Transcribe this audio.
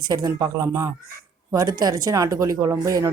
செய்கிறதுன்னு பார்க்கலாமா? வறுத்து அரைச்சி நாட்டுக்கோழி குழம்பு. என்னோட.